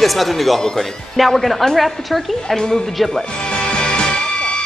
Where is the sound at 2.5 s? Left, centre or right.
Centre.